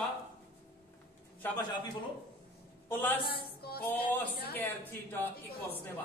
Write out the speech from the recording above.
शाबाश, आप ही बोलो, plus cos square theta equals में 1।